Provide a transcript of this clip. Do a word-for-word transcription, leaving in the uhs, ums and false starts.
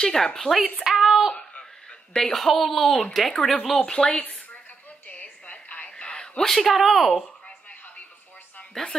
She got plates out. They whole little decorative little plates. What she got on? That's a